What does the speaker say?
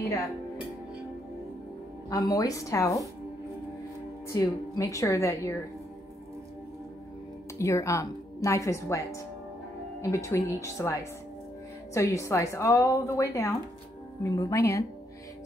Need a moist towel to make sure that your knife is wet in between each slice. So you slice all the way down. Let me move my hand.